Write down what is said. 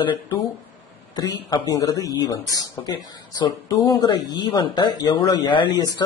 2 3 அப்படிங்கிறது events. Okay, so 2ங்கிற ஈவெண்ட்டை எவ்வளவு ஏர்லியஸ்டா